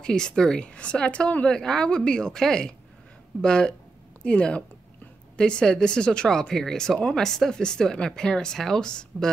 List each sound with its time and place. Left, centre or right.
0.0 s speech: centre